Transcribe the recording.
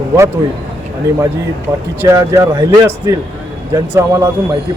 सुरुवात होईल आणि माझी बाकीच्या ज्या राहिले असतील, ज्यांचं आम्हाला अजून माहिती.